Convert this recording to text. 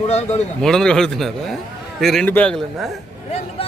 300 అడుగుతున్నారా? ఈ రెండు బ్యాగులేనా?